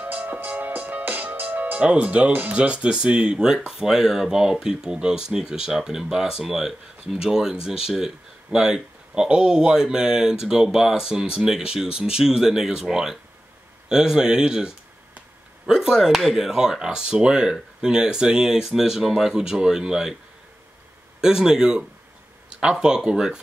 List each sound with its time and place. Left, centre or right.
0.0 s music: right
2.5 s speech: right
21.2 s speech: centre